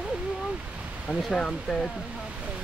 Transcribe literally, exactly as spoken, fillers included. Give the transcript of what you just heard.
Ano siya, I'm thirty.